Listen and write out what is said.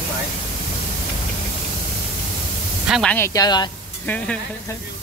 Thằng bạn này chơi rồi.